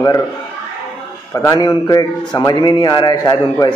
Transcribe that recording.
मगर पता नहीं उनको एक समझ में नहीं आ रहा है, शायद उनको।